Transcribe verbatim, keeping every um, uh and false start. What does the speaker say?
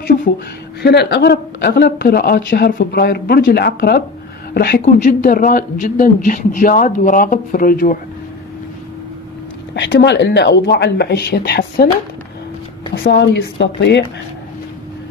شوفوا خلال أغلب أغلب قراءات شهر فبراير برج العقرب راح يكون جدا را... جدا جاد وراغب في الرجوع. احتمال أن أوضاع المعيشية تحسنت فصار يستطيع.